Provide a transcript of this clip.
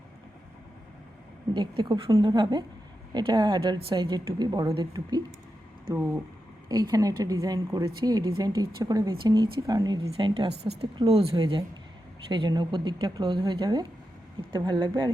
দেখতে খুব সুন্দর হবে। এটা অ্যাডাল্ট সাইজের টুপি, বড়দের টুপি। তো এইখানে একটা ডিজাইন করেছি। এই ডিজাইনটা ইচ্ছে করে বেছে নিয়েছি, কারণ এই ডিজাইনটা আস্তে আস্তে ক্লোজ হয়ে যায়, সেই জন্য উপর দিকটা ক্লোজ হয়ে যাবে, দেখতে ভালো লাগবে। আর